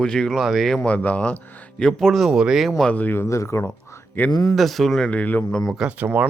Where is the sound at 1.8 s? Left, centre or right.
Centre.